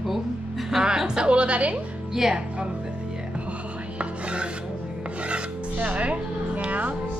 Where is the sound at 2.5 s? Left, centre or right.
Centre.